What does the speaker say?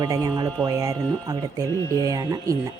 അവിടെ ഞങ്ങൾ പോയായിരുന്നു. അവിടുത്തെ വീഡിയോയാണ് ഇന്ന്.